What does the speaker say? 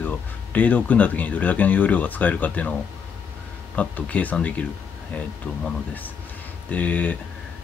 ど、RAID を組んだ時にどれだけの容量が使えるかっていうのをパッと計算できるものです。で、